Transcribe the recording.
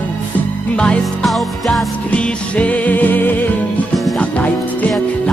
Meist auch das Klischee, da bleibt der